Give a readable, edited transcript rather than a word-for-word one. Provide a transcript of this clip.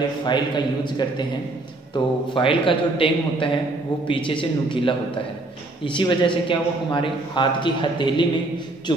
File का use करते हैं तो फाइल का जो टेंग होता है वो पीछे से नुकीला होता है। इसी वजह से क्या वो हमारे हाथ की हथेली में।